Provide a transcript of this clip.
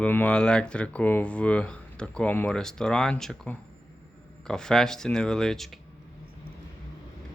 Робимо електрику в такому ресторанчику, кафешці невеличкій.